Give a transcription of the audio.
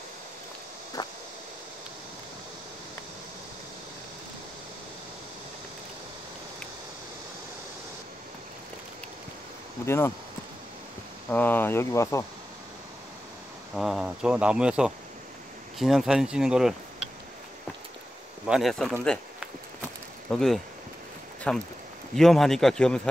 우리는 여기 와서 저 나무에서 기념사진 찍는 거를 많이 했었는데 여기 참 위험하니까